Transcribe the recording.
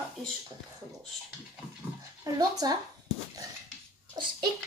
Is opgelost. Maar Lotte, als ik